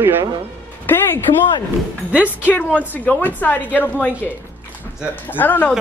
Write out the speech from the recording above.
Pig, come on. This kid wants to go inside and get a blanket. I don't know.